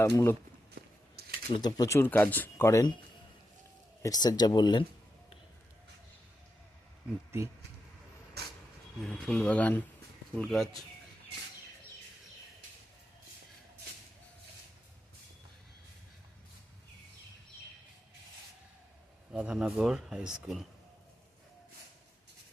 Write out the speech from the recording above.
মূলত প্রচুর কাজ করেন, হেড স্যার যা বললেন। মূর্তি, ফুলবাগান, ফুল গাছ। Radhanagar high school.